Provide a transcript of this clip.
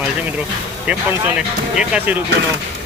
માલ છે મિત્રો. 5381 રૂપિયાનો.